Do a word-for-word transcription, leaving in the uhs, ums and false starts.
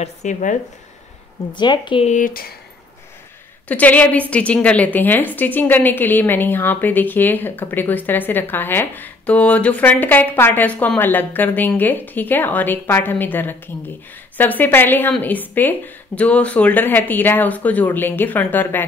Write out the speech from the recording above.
Reversible jacket. तो चलिए अभी स्टिचिंग कर लेते हैं। स्टिचिंग करने के लिए मैंने यहाँ पे देखिए कपड़े को इस तरह से रखा है। तो जो फ्रंट का एक पार्ट है उसको हम अलग कर देंगे, ठीक है, और एक पार्ट हम इधर रखेंगे। सबसे पहले हम इस पे जो शोल्डर है, तीरा है, उसको जोड़ लेंगे फ्रंट और बैक।